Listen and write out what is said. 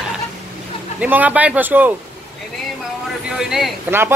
Ini mau ngapain, bosku? Ini mau review ini. Kenapa?